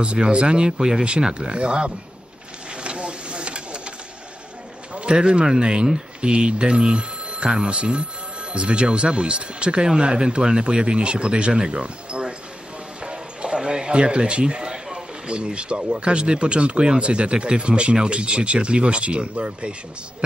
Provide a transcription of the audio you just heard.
Rozwiązanie pojawia się nagle. Terry Murnane i Danny Carmosin z Wydziału Zabójstw czekają na ewentualne pojawienie się podejrzanego. Jak leci? Każdy początkujący detektyw musi nauczyć się cierpliwości.